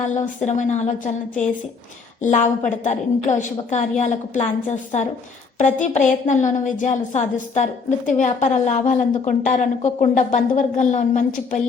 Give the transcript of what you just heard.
స్థిరమైన ఆలోచనలు చేసి లాభపడతారు. ఇంట్లో శుభకార్యాలకు ప్లాన్ చేస్తారు. ప్రతి ప్రయత్నంలోనూ విజయాలు సాధిస్తారు. వృత్తి వ్యాపార లాభాలు అందుకుంటారు. అనుకోకుండా బంధువర్గంలో మంచి పెళ్లి.